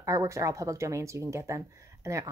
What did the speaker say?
Artworks are all public domain, so you can get them, and they're